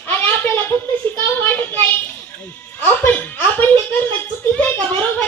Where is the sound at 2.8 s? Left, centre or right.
Left.